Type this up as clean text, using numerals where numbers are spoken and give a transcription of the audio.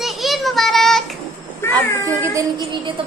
ईद मुबारक। अब क्योंकि दिन की वीडियो तो।